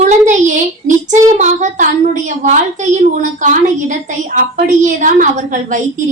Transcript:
குழந்தையே, நிச்சயமாக தன்னுடைய வாழ்க்கையில் உனக்கான இடத்தை அப்படியேதான் அவர்கள் வைத்திருக்கிறார்கள்.